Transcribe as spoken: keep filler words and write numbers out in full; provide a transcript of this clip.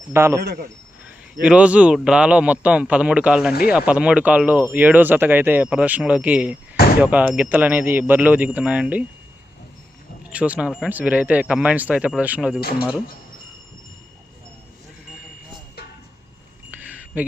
డ్రాలో ఈరోజు డ్రాలో మొత్తం పదమూడు కాళ్ళు అండి. ఆ పదమూడు కాళ్ళు ఏడో జతగా అయితే ప్రదర్శనలోకి ఈ యొక్క గిత్తలు అనేది బరిలో దిగుతున్నాయండి. చూస్తున్నారు ఫ్రెండ్స్, వీరైతే కంబైన్స్తో అయితే ప్రదర్శనలో దిగుతున్నారు. మీకు.